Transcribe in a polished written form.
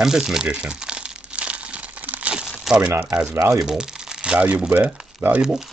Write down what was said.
Tempest Magician. Probably not as valuable. Valuable, valuable?